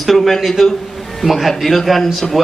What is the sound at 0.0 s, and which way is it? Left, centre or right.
A man's voice, centre.